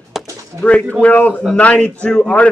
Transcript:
Grade 12, 92.